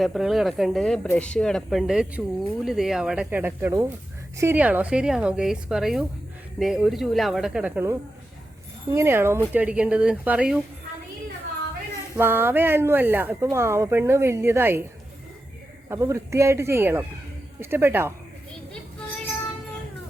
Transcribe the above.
പേപ്പറുകൾ കിടക്കുന്നുണ്ട്, ബ്രഷ് കിടപ്പുണ്ട്, ചൂല് ദേ അവിടെ കിടക്കണു. ശരിയാണോ? ശരിയാണോ ഗെയ്സ്? പറയൂ. ദേ ഒരു ചൂല് അവിടെ കിടക്കണു. ഇങ്ങനെയാണോ മുറ്റടിക്കേണ്ടത്? പറയൂ. വാവയായിരുന്നു അല്ല, ഇപ്പൊ വാവ പെണ്ണ് വലിയതായി. അപ്പൊ വൃത്തിയായിട്ട് ചെയ്യണം. ഇഷ്ടപ്പെട്ടോ?